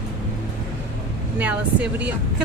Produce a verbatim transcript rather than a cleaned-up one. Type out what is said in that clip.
Nela se abria.